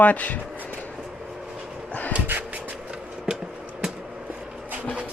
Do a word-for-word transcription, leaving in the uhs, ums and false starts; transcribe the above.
Much.